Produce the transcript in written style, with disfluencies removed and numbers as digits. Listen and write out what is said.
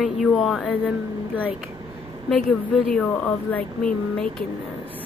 You all and then like make a video of like me making this.